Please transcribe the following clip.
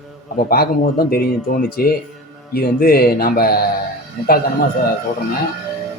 அப்போ பார்க்கும்போது தான் தெரியும் தோணுச்சு, இது வந்து நாம் முட்டாள்தனமாக சொல்கிறோங்க.